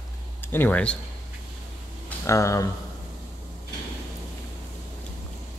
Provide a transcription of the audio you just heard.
Anyways,